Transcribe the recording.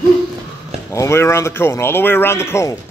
All the way around the cone, all the way around the cone.